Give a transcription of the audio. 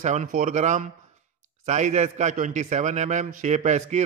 74 ग्राम। Size है इसका 27 mm, shape है इसकी।